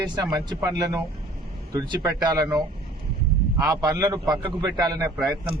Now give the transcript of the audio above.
చేసిన మంచి పనులను తుడిచిపెట్టాలనో, ఆ పనులను పక్కకు పెట్టాలనే ప్రయత్నం.